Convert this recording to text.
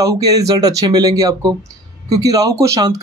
राहु के रिजल्ट अच्छे मिलेंगे आपको, क्योंकि राहु को शांत।